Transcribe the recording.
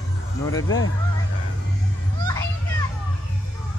No rede?